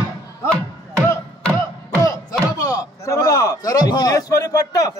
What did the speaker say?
శరభ శరభ విఘ్నేశ్వరి పట్ట.